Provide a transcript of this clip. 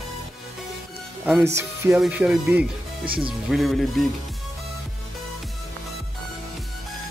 And it's fairly, fairly big. This is really, really big.